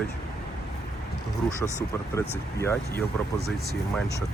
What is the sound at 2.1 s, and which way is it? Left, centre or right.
Speech, centre.